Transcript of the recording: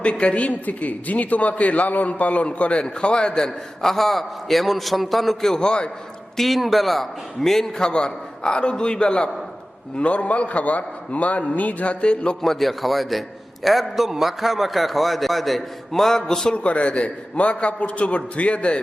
করিম থেকে, যিনি তোমাকে লালন পালন করেন, খাওয়ায় দেন। আহা, এমন সন্তানও কেউ হয়? 3 বেলা মেন খাবার, আরো 2 বেলা নর্মাল খাবার মা নিজ হাতে লোকমা দিয়া খাওয়ায় দেয়, একদম মাখা মাখা খাওয়ায় দেয়, মা গোসল করায় দেয়, মা কাপড় চোপড় ধুয়ে দেয়।